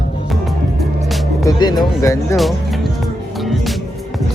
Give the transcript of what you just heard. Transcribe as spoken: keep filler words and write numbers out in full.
Ito din, oh. Ang ganda, oh.